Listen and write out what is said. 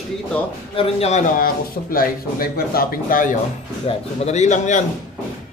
Dito, meron niyang ano, aqueous supply. So, live wire tapping tayo. Yan. So, madali lang yan.